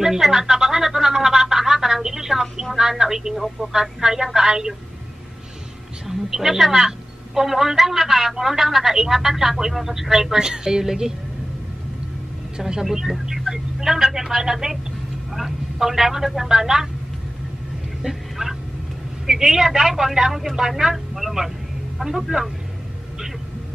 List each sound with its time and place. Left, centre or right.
0.0 s a sound: centre
2.9 s a woman's voice: centre
6.0 s a woman's voice: centre
10.4 s speech: right
12.5 s a woman's voice: right
18.0 s a sound: centre
19.2 s a woman's voice: centre
20.9 s a woman's voice: centre